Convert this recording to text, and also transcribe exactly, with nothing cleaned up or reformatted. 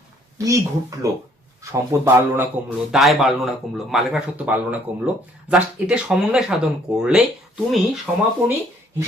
কি ঘটলো, সম্পদ বাড়লো না কমলো, দায় বাড়লো না কমলো, মালিকানা সত্ত্ব বাড়লো না কমলো, জাস্ট এটা সমন্বয় সাধন করলে তুমি সমাপনী।